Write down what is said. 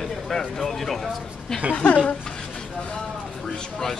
No, you don't have to. Were you surprised?